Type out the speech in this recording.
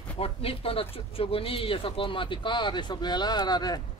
Och 1929 så kom han till Karis och blev lärare.